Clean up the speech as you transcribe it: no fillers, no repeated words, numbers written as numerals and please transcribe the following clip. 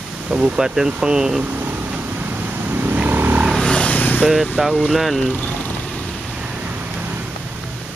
Kabupaten Petahunan.